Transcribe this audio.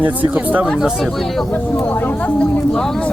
Цих обставин на себе.